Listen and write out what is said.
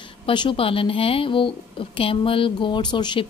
पशुपालन है वो कैमल, गोट्स और शिप।